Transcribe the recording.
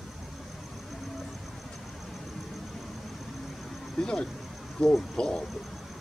He's not growing tall, but.